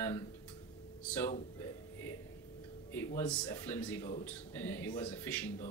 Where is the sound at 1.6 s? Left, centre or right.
Centre.